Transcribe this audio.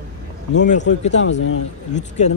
Nomer qo'yib ketamiz mana YouTube'ga.